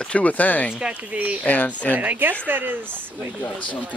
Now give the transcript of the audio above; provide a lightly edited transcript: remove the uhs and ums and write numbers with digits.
To a thing. It's got to be outside. I guess that is what he has in mind.